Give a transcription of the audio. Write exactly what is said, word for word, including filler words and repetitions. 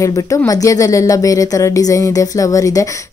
ಹೇಳ್ಬಿಟ್ಟು ಮಧ್ಯದಲ್ಲೆಲ್ಲ ಬೇರೆ ತರ ಡಿಸೈನ್ ಇದೆ, ಫ್ಲವರ್ ಇದೆ.